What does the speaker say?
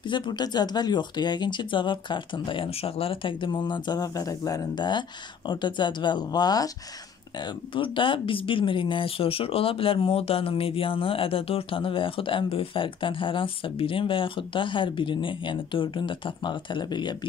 Bizə burada cədvəl yoxdur. Yəqin ki, cavab kartında, yəni uşaqlara təqdim olunan cavab vərəqlərində orada cədvəl var. Burada biz bilmirik nəyi soruşur. Ola bilər modanı, medianı, ədədi ortanı və yaxud ən böyük fərqdən hər hansısa birini və yaxud da hər birini, yəni dördünü də tapmağı tələb eləyə bilər.